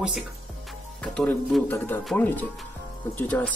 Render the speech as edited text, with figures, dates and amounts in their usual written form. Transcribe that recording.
Который был тогда, помните? Вот тетя Ася.